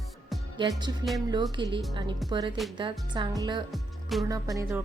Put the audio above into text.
गॅसची flame low केली आणि परत एकदा चांगलं पूर्णपणे जवळ.